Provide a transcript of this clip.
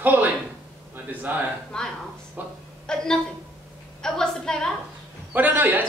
Calling my desire. My arse. What? Nothing. What's the play about? I don't know yet.